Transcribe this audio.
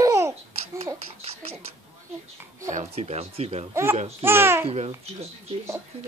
Bouncy, bouncy, bouncy, bouncy, bouncy, bouncy, bouncy, bouncy.